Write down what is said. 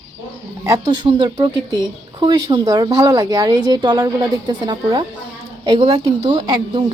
এত সুন্দর প্রকৃতি, খুবই সুন্দর, ভালো লাগে। আর এই যে ট্রলারগুলো দেখতেছেন আপুরা, এগুলা কিন্তু একদম।